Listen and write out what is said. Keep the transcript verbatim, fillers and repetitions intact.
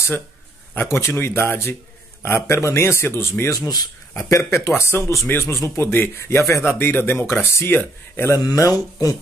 A continuidade, a permanência dos mesmos, a perpetuação dos mesmos no poder. E a verdadeira democracia, ela não